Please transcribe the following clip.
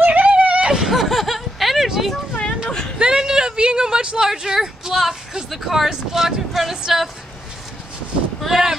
We made it! Energy. That ended up being a much larger block because the car's blocked in front of stuff. Whatever.